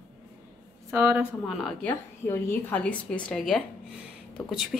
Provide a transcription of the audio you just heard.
सारा सामान आ गया और ये खाली स्पेस रह गया है, तो कुछ भी।